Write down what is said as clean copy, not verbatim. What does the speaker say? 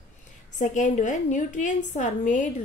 Second one, nutrients are made